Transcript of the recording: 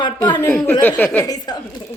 อด ป.1 พู้นละ ใหญ่ส่ำนี้